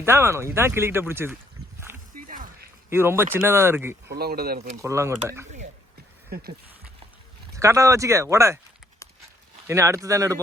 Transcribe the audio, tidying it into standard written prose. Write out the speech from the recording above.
இதான் வேணும். இதான் கிளிக்கிட்ட பிடிச்சது. இது ரொம்ப சின்னதாக தான் இருக்கு. கொல்லாங்கொட்டை. கரெக்டாக வச்சுக்க. உட என்ன அடுத்து தானே எடுப்போம்.